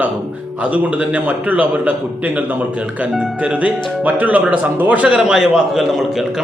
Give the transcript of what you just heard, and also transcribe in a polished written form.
അതുകൊണ്ട് തന്നെ മറ്റുള്ളവരുടെ കുറ്റങ്ങൾ നമ്മൾ കേൾക്കാൻ നിൽക്കരുത്. മറ്റുള്ളവരുടെ സന്തോഷകരമായ വാക്കുകൾ നമ്മൾ കേൾക്കണം.